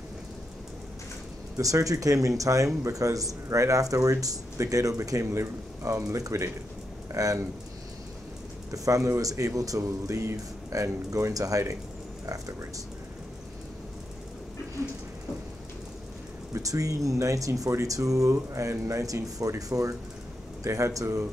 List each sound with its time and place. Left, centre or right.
1.6 s speech: right
3.9 s speech: right
8.7 s speech: right
16.5 s speech: right